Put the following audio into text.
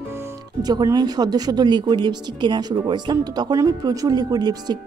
যখন আমি সদ্য সদ্য লিকুইড লিপস্টিক কেনা শুরু করেছিলাম, তো তখন আমি প্রচুর লিকুইড লিপস্টিক।